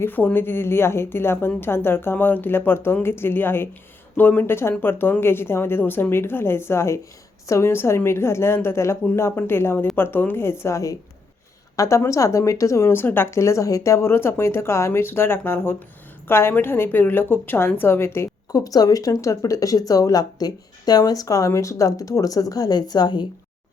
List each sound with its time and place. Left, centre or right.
0.0 s a woman's voice: left
18.5 s speech: left